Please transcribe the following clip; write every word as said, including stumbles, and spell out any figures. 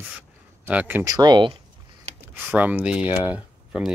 uh, control from the uh, from the.